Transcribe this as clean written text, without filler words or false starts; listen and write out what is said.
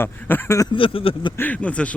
Ну це що.